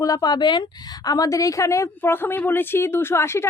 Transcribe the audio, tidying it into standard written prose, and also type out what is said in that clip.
পাবেন আমাদের এখানে। প্রথমেই বলেছি 280 টাকা।